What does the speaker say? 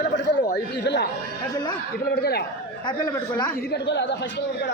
పట్టుకోలే ఈ పిల్ల. ఆ పిల్ల? ఈ పిల్ల పట్టుకోలే. ఆ పిల్ల పెట్టుకోలే. ఇది పెట్టుకోలే, అదా ఫస్ట్ పిల్ల పట్టుకోలే.